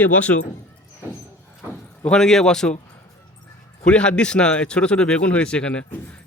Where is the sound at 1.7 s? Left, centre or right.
Centre.